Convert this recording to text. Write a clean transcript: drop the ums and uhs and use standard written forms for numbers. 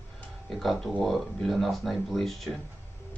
Яка того біля нас найближче.